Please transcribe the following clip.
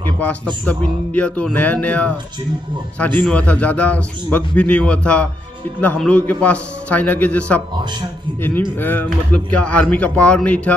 के पास। तब तब इंडिया तो नया नया स्वाधीन हुआ था, ज़्यादा वक्त भी नहीं हुआ था, इतना हम लोगों के पास चाइना के जैसा मतलब क्या आर्मी का पावर नहीं था।